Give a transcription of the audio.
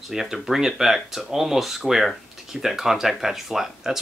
So you have to bring it back to almost square to keep that contact patch flat. That's